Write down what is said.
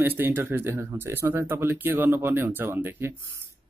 यस्तो इन्टरफेस देख्न सक्नुहुन्छ। यसमा चाहिँ तपाईले के गर्नुपर्ने हुन्छ भनेदेखि।